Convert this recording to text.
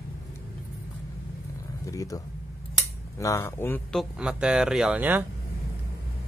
Jadi gitu. Nah, untuk materialnya.